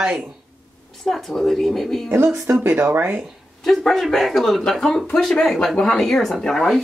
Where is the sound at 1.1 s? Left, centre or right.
Centre.